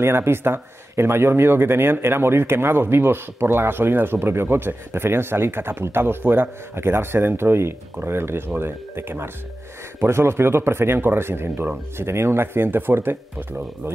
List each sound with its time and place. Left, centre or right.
0.0 s speech: right